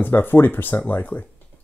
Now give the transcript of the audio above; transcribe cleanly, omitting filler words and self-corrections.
It's about 40% likely.